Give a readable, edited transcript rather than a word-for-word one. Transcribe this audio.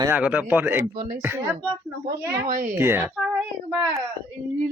আগতে পথ বনাইছো। পথ নহয়। কি? পথৰ সেই কিবা।